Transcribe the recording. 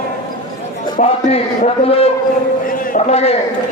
Party పెద్దలు అట్లాగే.